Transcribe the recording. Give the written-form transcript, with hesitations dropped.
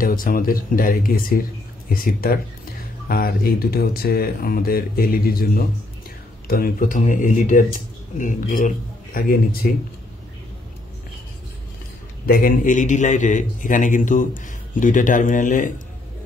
এটা হচ্ছে আমাদের ডাইরেক্ট এসির তার, আর এই দুটো হচ্ছে আমাদের এলইডির জন্য। তো আমি প্রথমে এলইডি গুলো লাগিয়ে নিচ্ছি। দেখেন এলইডি লাইটে এখানে কিন্তু দুইটা টার্মিনালে।